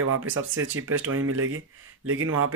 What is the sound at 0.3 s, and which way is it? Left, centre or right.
Speech, right.